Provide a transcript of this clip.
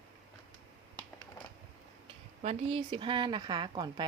วันที่ 25 นะคะ ก่อนไป